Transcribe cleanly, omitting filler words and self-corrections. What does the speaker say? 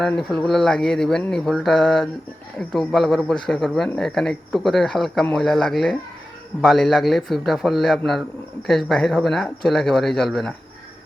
নিফলগুলো লাগিয়ে দিবেন। নিফলটা একটু ভালো করে পরিষ্কার করবেন। এখানে একটু করে হালকা ময়লা লাগলে, বালি লাগলে, পিঁপড়া ফললে আপনার গ্যাস বাহির হবে না, চুলা একেবারেই জ্বলবে না।